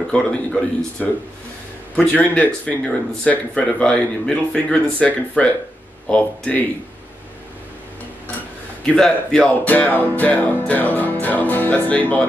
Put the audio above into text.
Chord. I think you've got to use two. Put your index finger in the second fret of A and your middle finger in the second fret of D. Give that the old down, down, down, up, down. That's an E minor.